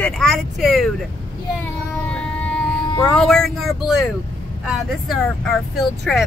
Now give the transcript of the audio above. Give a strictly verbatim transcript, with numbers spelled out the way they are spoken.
Attitude. Yeah. We're all wearing our blue. Uh, this is our, our field trip.